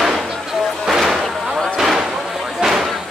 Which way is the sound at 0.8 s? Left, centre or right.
Centre.